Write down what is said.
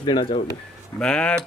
دینا چاہو گے؟ میں